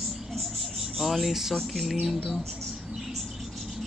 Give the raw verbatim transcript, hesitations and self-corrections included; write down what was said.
Olhem só que lindo.